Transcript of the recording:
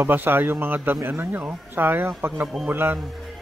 Mabasa yung mga dami ano niya, oh. Sayang pag umulan.